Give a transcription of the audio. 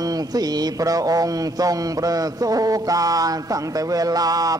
สี่พระองค์ทรงประโสกาตั้งแต่เวลา